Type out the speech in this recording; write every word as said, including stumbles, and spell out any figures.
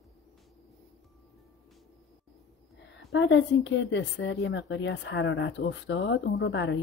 بعد از اینکه دسر یه مقداری از حرارت افتاد، اون رو برای